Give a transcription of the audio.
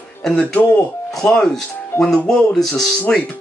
And the door closed when the world is asleep.